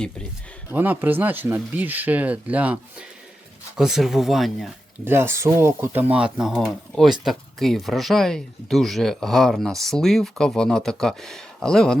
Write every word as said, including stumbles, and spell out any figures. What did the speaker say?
Вона призначена більше для консервування, для соку томатного. Ось такий врожай, дуже гарна сливка, вона така, але вона.